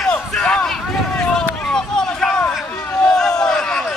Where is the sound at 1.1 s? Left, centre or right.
Centre.